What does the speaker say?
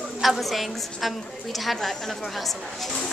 Other things, and we had like another rehearsal.